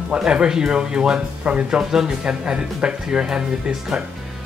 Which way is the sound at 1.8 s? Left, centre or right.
Centre.